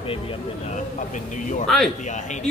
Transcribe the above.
Baby up in New York. Right. The